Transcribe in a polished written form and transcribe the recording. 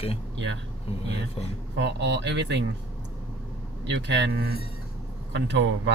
Yeah. Phone. For all everything you can control.